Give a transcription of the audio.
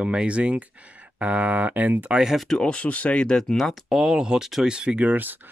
Amazing. And I have to also say that not all Hot Toys figures